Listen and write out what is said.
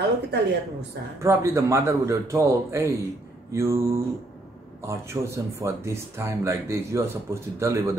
Kalau kita lihat Musa, probably the mother would have told, "Hey, you are chosen for this time like this. You are supposed to deliver